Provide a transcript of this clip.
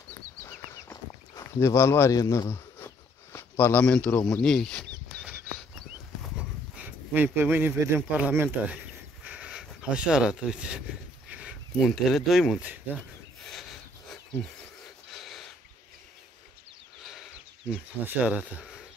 De valoare în Parlamentul României. Mâine pe mâine vedem parlamentari. Așa arată, uite. Muntele, doi munți, da? Așa arată.